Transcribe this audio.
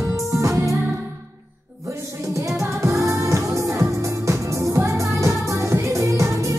Выше неба паруса, твой полет по жизни.